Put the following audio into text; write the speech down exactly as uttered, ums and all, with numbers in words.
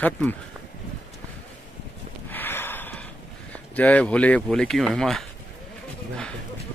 खत्म। जय भोले, भोले की महिमा।